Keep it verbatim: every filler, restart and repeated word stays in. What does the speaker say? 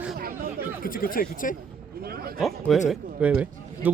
교체 교체 교체? 어? 왜 왜? 왜 왜? 누구?